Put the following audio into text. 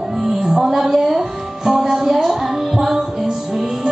En arrière, en arrière.